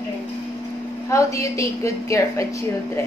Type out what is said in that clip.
How do you take good care of a children?